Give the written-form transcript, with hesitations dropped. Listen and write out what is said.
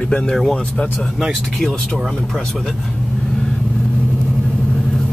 Been there once, but that's a nice tequila store. I'm impressed with it.